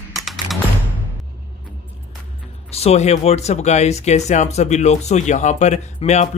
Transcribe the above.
सो हे WhatsApp guys, कैसे आप सभी लोग। सो यहाँ पर मैं आप